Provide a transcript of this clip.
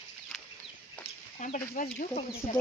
आंबाड्याची भाजी घेऊ का?